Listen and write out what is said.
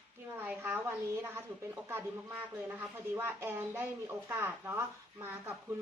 พี่มาลัยคะวันนี้นะคะถือเป็นโอกาสดีมากๆเลยนะคะ พอดีว่าแอนได้มีโอกาสเนาะมากับคุณ